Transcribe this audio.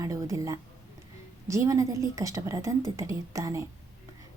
ಮಾಡುವುದಿಲ್ಲ. ಜೀವನದಲ್ಲಿ ಕಷ್ಟ ಬರದಂತೆ ತಡೆಯುತ್ತಾನೆ.